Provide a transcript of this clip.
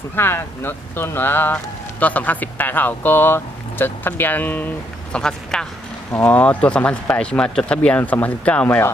15 ตัวหนูตัว 2018 เขาก็จดทะเบียน 2019 อ๋อ ตัว 2018 ใช่ไหม จดทะเบียน 2019 มาเหรอ